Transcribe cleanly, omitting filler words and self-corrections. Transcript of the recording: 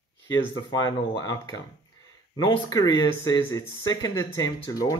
Here's the final outcome. North Korea says its second attempt to launch